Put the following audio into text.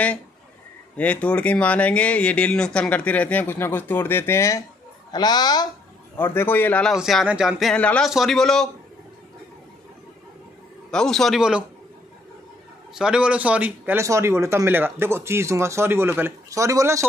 ये तोड़ के ही मानेंगे, ये डेली नुकसान करते रहते हैं, कुछ ना कुछ तोड़ देते हैं। लाला, और देखो ये लाला उसे आना जानते हैं। लाला सॉरी बोलो बाबू, सॉरी बोलो, सॉरी बोलो, सॉरी पहले सॉरी बोलो तब मिलेगा। देखो चीज़ दूंगा, सॉरी बोलो पहले, सॉरी बोलना।